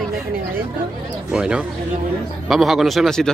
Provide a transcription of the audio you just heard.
Bueno, vamos a conocer la situación.